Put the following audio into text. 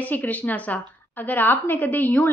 श्री कृष्णा सा। अगर आपने कदे यूं।